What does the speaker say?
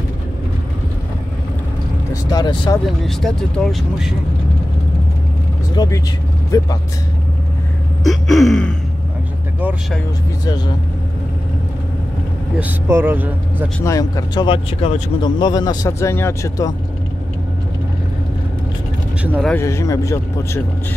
Te stare sady niestety to już musi zrobić wypad. Także te gorsze już widzę, że jest sporo, że zaczynają karczować. Ciekawe, czy będą nowe nasadzenia, czy na razie ziemia będzie odpoczywać.